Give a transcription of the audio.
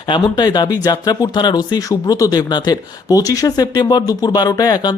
এমনটাই দাবি যাত্রাপুর থানার ওসি সুব্রত দেবনাথের। 25শে সেপ্টেম্বর দুপুর 12টায় একান্ত।